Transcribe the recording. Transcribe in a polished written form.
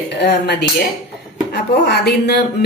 മതിയേ. അപ്പോൾ അതിന്ന്.